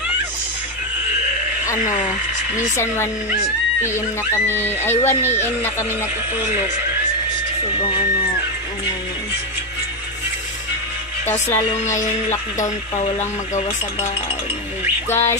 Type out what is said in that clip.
Ano, minsan 1 PM na kami, ay 1 AM na kami natutulog. Sobrang ano. Tapos lalo ngayon lockdown pa, walang magawa sa bahay. My gosh.